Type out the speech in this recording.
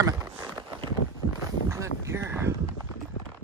Good girl.